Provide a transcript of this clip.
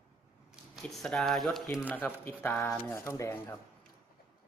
กฤษดายศพิมพ์นะครับปิดตาเนื้อทองแดงครับ